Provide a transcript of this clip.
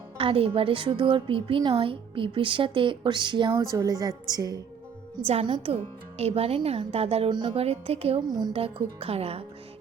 আর এবারে শুধু ওর পিপি নয়, পিপির সাথে ওর শিয়াও চলে যাচ্ছে। জানো তো, এবারে না দাদার অন্যবারের থেকেও মনটা খুব খারাপ।